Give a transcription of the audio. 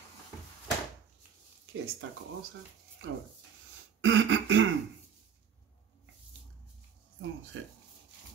Che è sta cosa? Vabbè. Vediamo se.